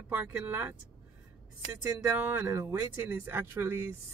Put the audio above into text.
Parking lot, sitting down and waiting. Is actually